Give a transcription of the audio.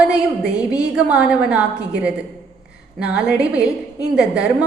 அவனையும் தெய்வீகமானவனாக்குகிறது. நாளடைவில் இந்த தர்ம